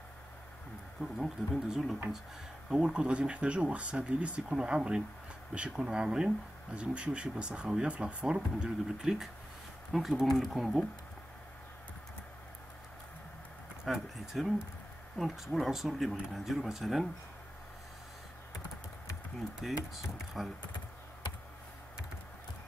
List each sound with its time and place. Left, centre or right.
1.1 s speech: centre
2.7 s speech: centre
10.2 s speech: centre
10.5 s speech: centre
13.8 s speech: centre
19.6 s speech: centre